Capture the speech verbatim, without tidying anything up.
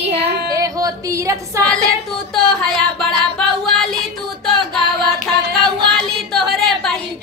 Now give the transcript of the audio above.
ए हो तीरथ साले तू तो हया बड़ा बउआली, तू तो गावा था कौआली, तोहरे बहिन।